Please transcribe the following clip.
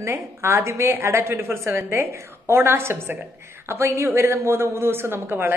തന്നെ ആദ്യമേ അഡ 24/7 ഓണാശംസകൾ. അപ്പൊ ഇനി വരുന്ന 3 ദിവസം നമുക്ക് വളരെ